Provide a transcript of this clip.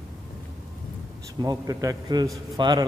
Smoke detectors, fire